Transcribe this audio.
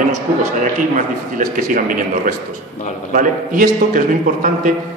Menos cubos hay aquí, más difícil es que sigan viniendo restos. Vale. ¿Vale? Y esto, que es lo importante,